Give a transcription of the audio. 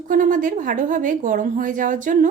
এখন আমাদের ভালোভাবে গরম হয়ে যাওয়ার জন্য।